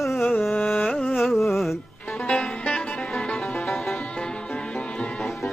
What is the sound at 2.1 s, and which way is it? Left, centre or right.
Music, left.